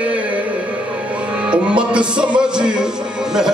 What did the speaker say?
उम्मत समझ।